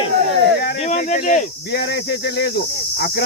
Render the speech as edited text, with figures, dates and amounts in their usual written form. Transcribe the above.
BRS అయితే లేదు. అక్రమ.